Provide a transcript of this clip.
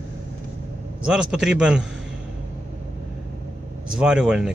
Зараз потрібен зварювальник.